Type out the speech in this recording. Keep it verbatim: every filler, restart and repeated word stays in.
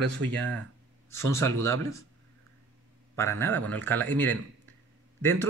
Eso ya son saludables. Para nada. Bueno, el cala... Y miren, dentro